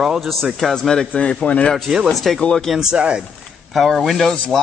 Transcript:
All just a cosmetic thing I pointed out to you. Let's take a look inside. Power windows,